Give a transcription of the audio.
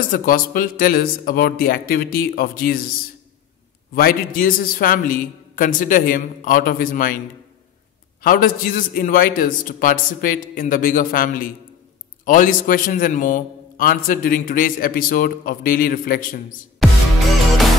Does the Gospel tell us about the activity of Jesus? Why did Jesus' family consider him out of his mind? How does Jesus invite us to participate in the bigger family? All these questions and more answered during today's episode of Daily Reflections.